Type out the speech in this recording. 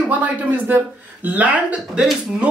One item is there. Land, there is no.